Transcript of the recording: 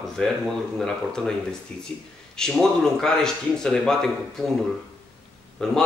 Guvern, modul cum ne raportăm la investiții și modul în care știm să ne batem cu pumnul în